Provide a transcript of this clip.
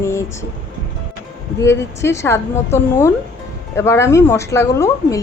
নিয়েছি। দিয়ে দিচ্ছি স্বাদ মতো নুন। এবার আমি মশলাগুলো মিলিয়ে।